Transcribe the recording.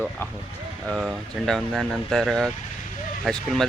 आहोत. झेंडावंदनानंतर हायस्कूलमध्ये.